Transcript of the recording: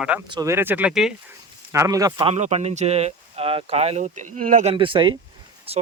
So వేరే చెట్లకి నార్మల్గా ఫామ్లో పండించే కాయలు తెల్లగా కనిపిస్తాయి. సో.